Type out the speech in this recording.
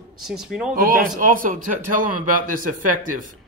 Since we know also tell them about this effective.